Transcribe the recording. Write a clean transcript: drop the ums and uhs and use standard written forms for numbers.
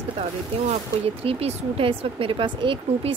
बता देती हूँ आपको। ये 3 पीस सूट है। इस वक्त मेरे पास एक 2 पीस।